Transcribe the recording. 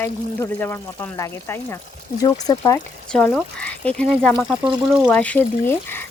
ঘুম ধরে যাওয়ার মতন লাগে, তাই না? জোকস অ্যাপার্ট, চলো এখানে জামা কাপড়গুলো ওয়াশে দিয়ে।